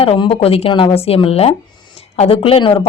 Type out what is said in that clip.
ரொம்ப கொதிக்கணும்னு அவசியம் இல்லை. அதுக்குள்ளே இன்னொரு